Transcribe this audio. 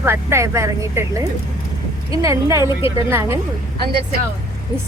10 ആയപ്പോ ഇറങ്ങിയിട്ടുണ്ട്. ഇന്ന് എന്തായാലും കിട്ടുന്നതാണ്.